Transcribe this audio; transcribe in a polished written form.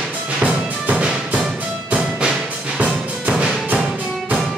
(no speech)